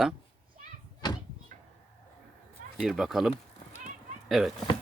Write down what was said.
Bir bakalım. Evet.